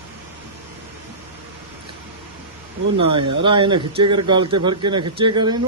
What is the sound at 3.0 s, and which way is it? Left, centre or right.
Speech, centre.